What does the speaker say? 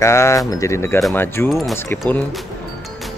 Menjadi negara maju meskipun.